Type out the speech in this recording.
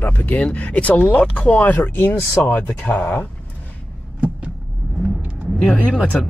Up again. It's a lot quieter inside the car. You know, even though it's a